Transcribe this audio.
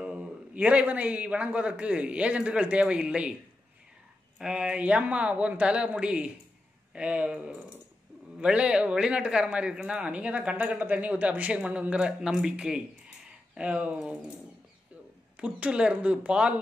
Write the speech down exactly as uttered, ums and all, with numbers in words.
இறைவனை வணங்குவதற்கு ஏஜென்ட்டுகள் தேவையில்லை. ஏம்மா உன் தலைமுடி வெள்ளை வெளிநாட்டுக்கார மாதிரி இருக்குன்னா நீங்கள் தான் கண்ட கண்ட தண்ணி ஊற்றி அபிஷேகம் பண்ணுங்கிற நம்பிக்கை. புற்றிலிருந்து பால்.